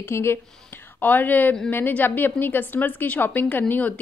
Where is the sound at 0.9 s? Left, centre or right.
Left.